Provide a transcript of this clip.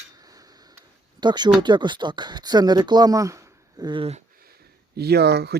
Так що от якось так. Це не реклама. Я